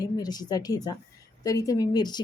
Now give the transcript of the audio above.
मिरचीचा ठेचा. तर इथे मी मिरची.